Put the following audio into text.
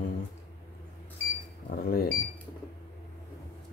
Arle.